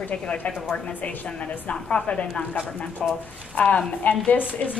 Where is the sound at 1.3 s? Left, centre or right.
Left.